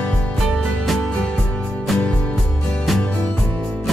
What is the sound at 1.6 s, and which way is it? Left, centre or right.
Music, centre.